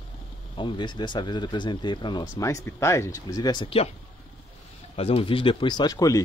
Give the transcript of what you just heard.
Vamos ver se dessa vez eu presentei pra nós. Mais pitaia, gente. Inclusive essa aqui, ó. Fazer um vídeo depois só de colheita.